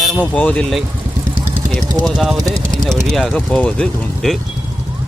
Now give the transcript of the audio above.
நேரமும் போவதில்லை, எப்போதாவது இந்த வழியாக போவது உண்டு.